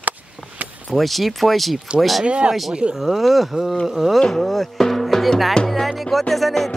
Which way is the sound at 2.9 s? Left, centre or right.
Centre.